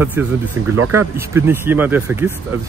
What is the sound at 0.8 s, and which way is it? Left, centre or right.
Speech, right.